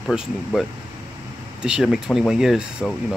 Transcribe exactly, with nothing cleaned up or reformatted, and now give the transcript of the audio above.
Personal, but this year make twenty-one years, so you know.